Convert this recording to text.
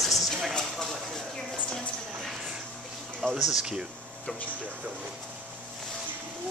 This is going on public. Here, let's dance for them. Oh, this is cute. Don't you dare film me.